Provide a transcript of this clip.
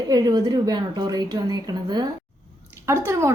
70 രൂപയാണ് കേട്ടോ റേറ്റ് വന്നേക്കണത്. അടുത്തൊരു മോഡൽ.